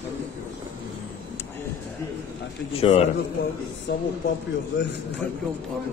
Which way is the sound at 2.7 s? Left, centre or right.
Left.